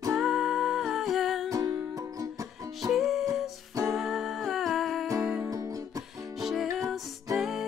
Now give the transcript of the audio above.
Dying, she's fine. She'll stay.